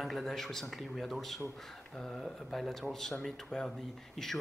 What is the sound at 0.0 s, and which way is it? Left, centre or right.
Speech, centre.